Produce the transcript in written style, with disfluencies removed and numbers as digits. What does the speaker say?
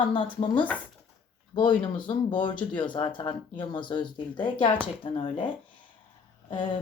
Anlatmamız boynumuzun borcu diyor zaten Yılmaz Özdil'de. Gerçekten öyle.